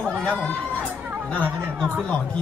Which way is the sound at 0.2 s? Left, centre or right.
Centre.